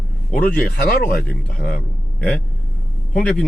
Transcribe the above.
오로지 하나로 가야 됩니다. 하나로. 예? 홍 대표님.